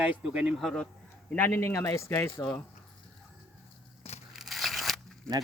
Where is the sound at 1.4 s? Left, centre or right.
Left.